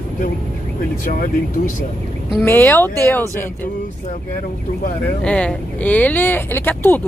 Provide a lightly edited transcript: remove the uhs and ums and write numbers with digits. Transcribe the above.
Ele chama de dentuça. Meu Deus, gente. Dentuça, eu quero um tubarão. É, ele quer tudo.